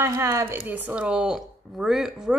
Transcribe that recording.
I have this little